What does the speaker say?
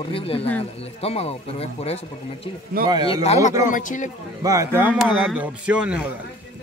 Horrible el estómago, pero es por eso, por comer chile. No, y Vaya, lo otro, come chile. Vaya, te vamos a dar dos opciones, Odal.